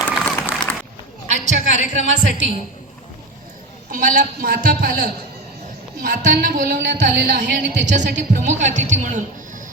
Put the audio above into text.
आजच्या कार्यक्रमासाठी मला माता पालक मातांना बोलवण्यात आलेलं आहे आणि त्याच्यासाठी प्रमुख अतिथी म्हणून.